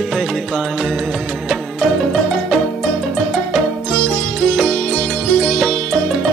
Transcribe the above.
Pane.